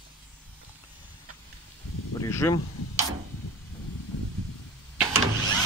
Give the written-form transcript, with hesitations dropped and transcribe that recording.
Режим.